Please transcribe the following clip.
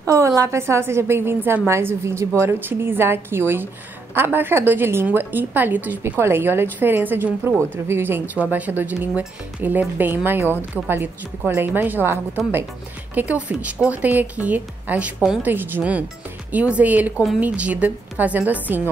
Olá pessoal, sejam bem-vindos a mais um vídeo. Bora utilizar aqui hoje abaixador de língua e palito de picolé. E olha a diferença de um pro outro, viu, gente? O abaixador de língua, ele é bem maior do que o palito de picolé e mais largo também. O que que eu fiz? Cortei aqui as pontas de um e usei ele como medida, fazendo assim, ó.